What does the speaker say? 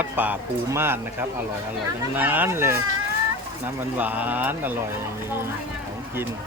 ป่าภูมาศนะครับ อร่อยอร่อยทั้งนั้นเลย น้ำหวานๆอร่อยมีของกิน